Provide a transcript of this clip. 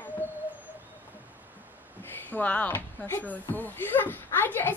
Wow, that's really cool. I just.